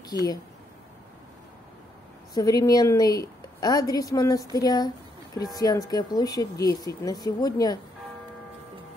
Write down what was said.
Современный адрес монастыря – Крестьянская площадь, 10. На сегодня.